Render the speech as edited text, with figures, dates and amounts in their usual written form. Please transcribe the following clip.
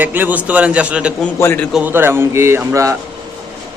দেখলে বুঝতে পারেন যে আসলে এটা কোন কোয়ালিটির কবুতর, এমনকি আমরা।